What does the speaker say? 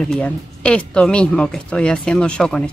Bien. Esto mismo que estoy haciendo yo con